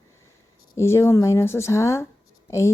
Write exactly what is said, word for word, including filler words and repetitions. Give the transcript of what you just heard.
이 제곱 마이너스 사.